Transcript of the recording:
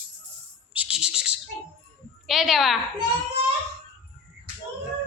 ए देवा.